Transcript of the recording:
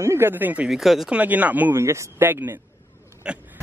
Let me grab the thing for you because it's coming like you're not moving. You're stagnant.